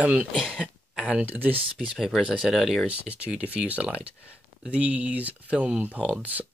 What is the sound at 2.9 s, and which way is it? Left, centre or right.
Speech, right.